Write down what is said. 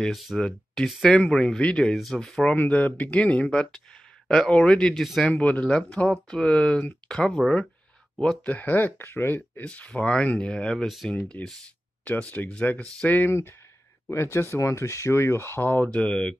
This disassembling video is from the beginning, but I already disassembled the laptop cover. What the heck, right? It's fine. Yeah, everything is just exact same. I just want to show you how the